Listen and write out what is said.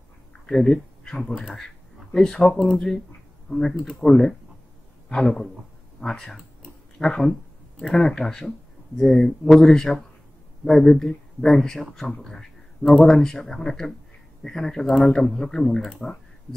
Credit সম্পদ হ্রাস। এই ছক অনুযায়ী আমরা কিন্তু করলে ভালো করব। আচ্ছা, এখন এখানে একটা আসো যে মজুরি হিসাব ব্যয় বৃদ্ধি, ব্যাংক হিসাব সম্পদ হ্রাস, নগদান হিসাব। এখন এখানে একটা জার্নালটা ভালো করে মনে রাখবা।